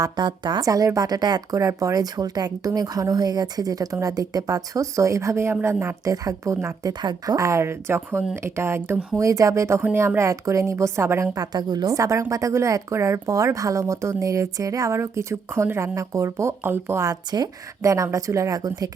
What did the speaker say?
বাটাটা। চালের বাটাটা অ্যাড করার পরে ঝোলটা একদমই ঘন হয়ে গেছে, যেটা তোমরা দেখতে পাচ্ছ। সো এভাবেই আমরা নাড়তে থাকবো, নাড়তে থাকবো। আর যখন এটা একদম হয়ে যাবে তখনই আমরা অ্যাড করে নিব সাবারাং পাতাগুলো। সাবারাং পাতাগুলো অ্যাড করার পর ভালো মতো নেড়ে চেড়ে আবারও কিছুক্ষণ রান্না করব অল্প আছে। দেন আমরা চুলার আগুন থেকে